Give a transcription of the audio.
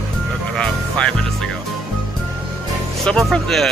About 5 minutes ago. Someone from the